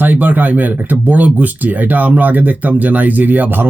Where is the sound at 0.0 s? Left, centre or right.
Right.